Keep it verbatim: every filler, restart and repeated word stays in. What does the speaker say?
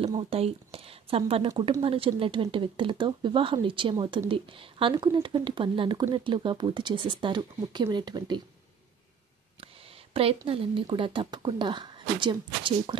అవుతాయి. సంపన్న కుటుంబానికి చెందినటువంటి వ్యక్తులతో వివాహం నిశ్చయమవుతుంది. అనుకున్నటువంటి పనులు అనుకున్నట్లుగా పూర్తి చేసేస్తారు. ముఖ్యమైనటువంటి ప్రయత్నాలన్నీ కూడా తప్పకుండా విజయం చేకూర.